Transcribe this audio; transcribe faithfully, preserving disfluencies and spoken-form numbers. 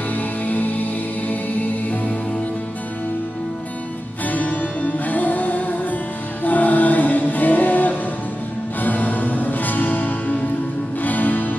Whom have I in heaven but you?